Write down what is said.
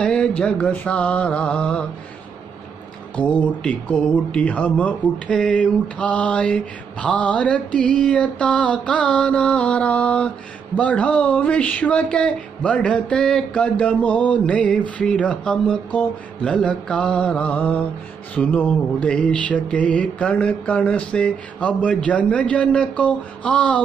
है जग सारा। कोटि कोटि हम उठे उठाए भारतीयता का नारा। बढ़ो विश्व के बढ़ते कदमों ने फिर हमको ललकारा। सुनो देश के कण कण से अब जन जन को।